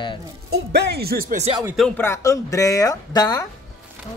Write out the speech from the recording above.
Um beijo especial então pra Andréa da...